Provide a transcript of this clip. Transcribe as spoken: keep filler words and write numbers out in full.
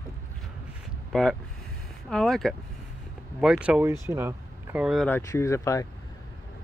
But I like it. White's always, you know, color that I choose if I